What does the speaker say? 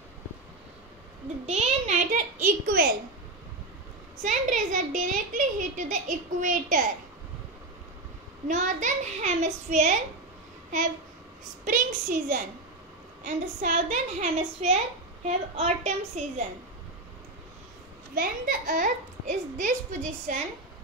The day and night are equal. Sun rays are directly hit to the equator. Northern hemisphere have spring season and the southern hemisphere have autumn season. When the earth is this position,